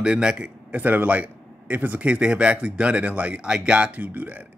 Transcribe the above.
Then that, instead of like, if it's a case they have actually done it, and like, I got to do that.